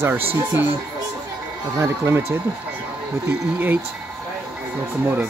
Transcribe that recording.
Our CP Atlantic Limited with the E8 locomotive.